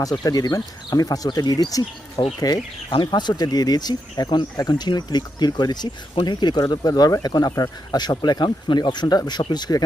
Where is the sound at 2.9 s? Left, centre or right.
Left.